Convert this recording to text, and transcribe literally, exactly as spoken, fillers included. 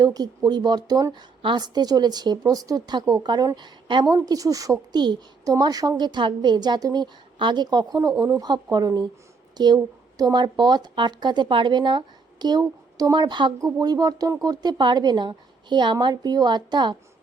অলৌকিক পরিবর্তন আসতে চলেছে, প্রস্তুত থাকো, কারণ এমন কিছু শক্তি তোমার সঙ্গে থাকবে যা তুমি আগে কখনো অনুভব করনি। কেউ তোমার পথ আটকাতে পারবে না, কেউ তোমার ভাগ্য পরিবর্তন করতে পারবে না। হে আমার প্রিয় আত্মা।